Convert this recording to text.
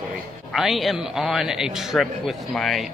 I am on a trip with my